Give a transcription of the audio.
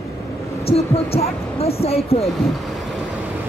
To protect the sacred.